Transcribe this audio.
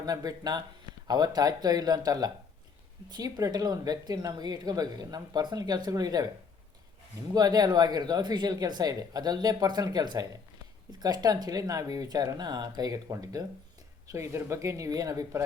ಬಿಟ್ಟನಾ, ಅವತ್ತು ಆಯ್ತೋ ಇಲ್ಲ ಅಂತಲ್ಲ. ಚೀಪ್ ರೇಟಲ್ಲಿ ಒಂದು ವ್ಯಕ್ತಿ ನಮಗೆ ಇಟ್ಕೋಬೇಕು. ನಮ್ಮ ಪರ್ಸನಲ್ ಕೆಲಸಗಳು ಇದ್ದಾವೆ, ನಿಮಗೂ ಅದೇ ಅಲ್ವಾ ಆಗಿರೋದು. ಅಫಿಷಿಯಲ್ ಕೆಲಸ ಇದೆ, ಅದಲ್ಲದೆ ಪರ್ಸನಲ್ ಕೆಲಸ ಇದೆ. ಇದು ಕಷ್ಟ ಅಂಥೇಳಿ ನಾವು ಈ ವಿಚಾರನ ಕೈಗೆತ್ಕೊಂಡಿದ್ದು. ಸೊ ಇದ್ರ ಬಗ್ಗೆ ನೀವೇನು ಅಭಿಪ್ರಾಯ?